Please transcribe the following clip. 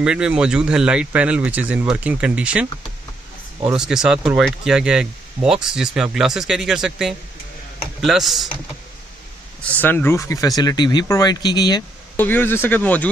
Mid में मौजूद है light panel which is in working condition और उसके साथ प्रोवाइड किया गया एक बॉक्स जिसमें आप ग्लासेस कैरी कर सकते हैं, प्लस सन रूफ की फैसिलिटी भी प्रोवाइड की गई है। तो व्यूअर्स, इस वक्त मौजूद।